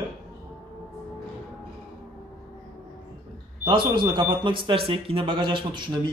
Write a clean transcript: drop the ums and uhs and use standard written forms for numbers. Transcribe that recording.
Daha sonrasında kapatmak istersek yine bagaj açma tuşuna bir